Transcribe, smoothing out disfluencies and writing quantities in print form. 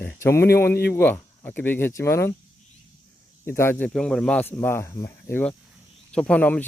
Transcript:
전문이 온 이유가 아까도 얘기했지만은 이 다 이제 병벌 이거 조팝나무.